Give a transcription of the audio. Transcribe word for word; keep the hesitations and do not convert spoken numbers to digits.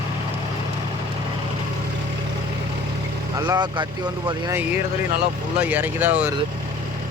நல்லா கத்தி வந்து பார்த்தீங்கன்னா ஈரத்துலேயும் நல்லா ஃபுல்லாக இறக்கி தான் வருது.